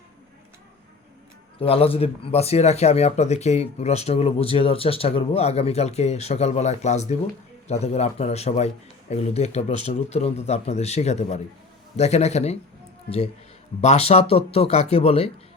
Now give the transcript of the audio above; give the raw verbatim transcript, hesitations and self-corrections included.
তো আল্লাহ যদি বাঁচিয়ে রাখে, আমি আপনাদেরকে এই প্রশ্নগুলো বুঝিয়ে দেওয়ার চেষ্টা করব। আগামীকালকে সকালবেলায় ক্লাস দিব, যাতে করে আপনারা সবাই এগুলো দু একটা প্রশ্নের উত্তর অন্তত আপনাদের শেখাতে পারি। দেখেন এখানে যে ভাষা তত্ত্ব কাকে বলে?